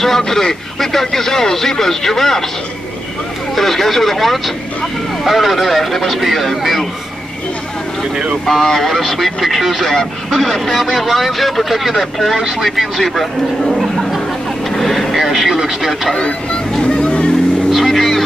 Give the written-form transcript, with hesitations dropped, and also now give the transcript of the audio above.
Around today. We've got gazelles, zebras, giraffes. And those guys with the horns? I don't know what they are. They must be new. Ah, what a sweet picture is that. Look at that family of lions there protecting that poor sleeping zebra. Yeah, she looks dead tired. Sweet dreams.